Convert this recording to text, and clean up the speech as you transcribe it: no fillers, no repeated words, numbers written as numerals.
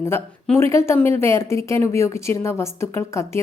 മുറികൾ തമ്മിൽ വേർതിരിക്കാൻ ഉപയോഗിച്ചിരുന്ന വസ്തുക്കൾ കത്തിയ.